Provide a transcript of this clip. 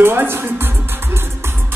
Давать.